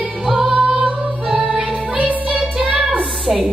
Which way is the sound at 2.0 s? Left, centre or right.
Right.